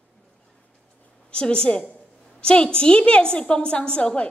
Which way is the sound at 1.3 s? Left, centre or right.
Left.